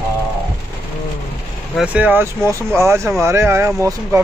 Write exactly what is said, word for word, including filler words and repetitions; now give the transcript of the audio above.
वैसे आज मौसम, आज हमारे आया मौसम काफी।